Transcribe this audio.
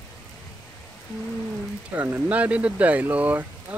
Turn the night into day, Lord.